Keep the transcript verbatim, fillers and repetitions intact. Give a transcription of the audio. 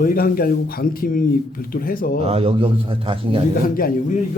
저희가 한 게 아니고 광팀이 별도로 해서 아, 여기 여기서 다, 다 하신 게 아니고? 우리가 한 게 아니에요. 우리는 이거.